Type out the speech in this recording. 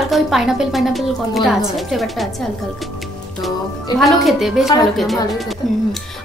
হালকা ওই pineapple pineapple গন্ধটা আছে, ফ্লেভারটা আছে হালকা হালকা। তো ভালো খেতে, বেশ ভালো খেতে। ভালোই খেতে।